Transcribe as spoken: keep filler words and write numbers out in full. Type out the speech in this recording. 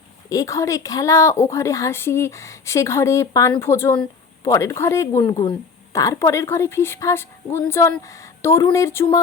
এ ঘরে খেলা, ও ঘরে হাসি, সে ঘরে পানভোজন, পরের ঘরে গুনগুন, তার পরের ঘরে ফিসফাস গুঞ্জন, তরুণের চুমা।